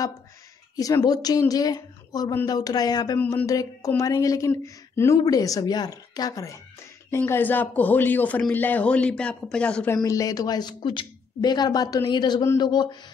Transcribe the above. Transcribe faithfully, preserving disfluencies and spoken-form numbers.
आप इसमें बहुत चेंज है। और बंदा उतरा है यहाँ पे, बंदे को मारेंगे लेकिन नूबड़े सब यार, क्या करें। लेकिन गाइस आपको होली ऑफर मिल रहा है, होली पे आपको पचास रुपये मिल रहे हैं, तो गाइस कुछ बेकार बात तो नहीं है। दस बंदों को।